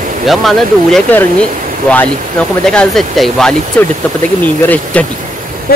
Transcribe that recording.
ഇവൻ വന്ന് ദൂരേക്ക് എറിഞ്ഞ് നോക്കുമ്പോഴത്തേക്ക് അത് സെറ്റായി. വലിച്ചെടുത്തപ്പോഴത്തേക്ക് മീൻകറി എറ്റടി.